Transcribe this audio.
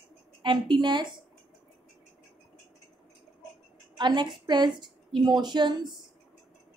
Emptiness, unexpressed emotions.